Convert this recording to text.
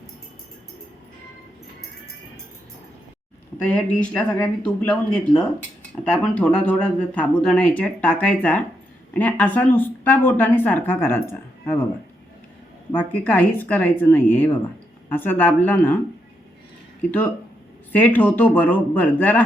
आता या डिशला सगळ्या मी तूप लावून घेतलं. आता आपण थोडा थोडा साबुदाणा याच्यात टाकायचा आणि असा नुसता बोटाने सारखा करायचा. हा बघा, बाकी काहीच करायचं नाही आहे. हे बघा, असा दाबला ना की तो सेट होतो बरोबर. जरा.